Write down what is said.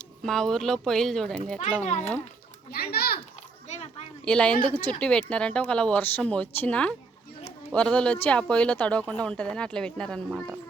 మా ఊర్లో పొయ్యిలు చూడండి ఎట్లా ఉన్నాయో. ఇలా ఎందుకు చుట్టూ పెట్టినారంటే ఒకవేళ వర్షం వచ్చినా వరదలు వచ్చి ఆ పొయ్యిలో తడవకుండా ఉంటుందని అట్లా పెట్టినారనమాట.